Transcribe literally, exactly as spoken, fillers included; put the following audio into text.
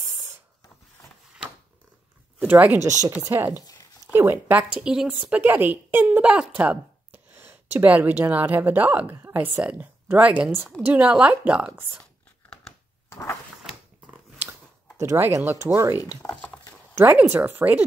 The dragon just shook his head. He went back to eating spaghetti in the bathtub. Too bad we do not have a dog, I said. Dragons do not like dogs. The dragon looked worried. Dragons are afraid of